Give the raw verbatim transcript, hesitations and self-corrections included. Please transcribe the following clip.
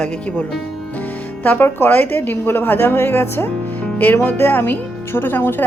লাগে, কি বলুন। তারপর কড়াইতে ডিমগুলো ভাজা হয়ে গেছে, এর মধ্যে আমি ছোটো চামচের।